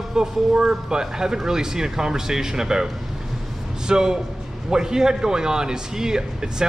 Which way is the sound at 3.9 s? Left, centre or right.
Centre.